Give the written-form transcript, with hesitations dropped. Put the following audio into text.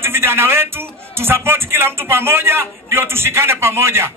Vijana wetu, tusupport kila mtu pamoja, ndio tushikane pamoja.